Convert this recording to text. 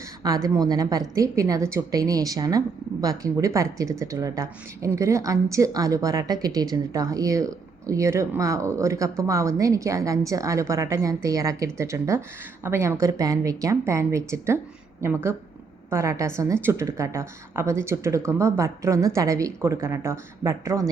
ആദ്യം മൂന്നെണ്ണം പരത്തി, പിന്നെ അത് ചുട്ടതിന് ശേഷമാണ് ബാക്കിയും കൂടി പരത്തിയെടുത്തിട്ടുള്ളത് കേട്ടോ. എനിക്കൊരു 5 ആലു പൊറാട്ട കിട്ടിയിട്ടുണ്ട് കേട്ടോ. ഈ ഒരു കപ്പ് മാവുന്ന് എനിക്ക് 5 ആലു പൊറാട്ട ഞാൻ തയ്യാറാക്കി എടുത്തിട്ടുണ്ട്. അപ്പോൾ നമുക്കൊരു പാൻ വെക്കാം. പാൻ വെച്ചിട്ട് നമുക്ക് പറാട്ടാസ് ഒന്ന് ചുട്ടെടുക്കാം കേട്ടോ. അപ്പോൾ അത് ചുട്ടെടുക്കുമ്പോൾ ബട്ടർ ഒന്ന് തടവി കൊടുക്കണം കേട്ടോ. ബട്ടർ.